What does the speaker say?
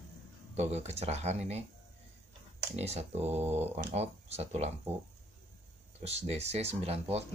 Toggle kecerahan ini satu on off, satu lampu. Terus DC 9 volt.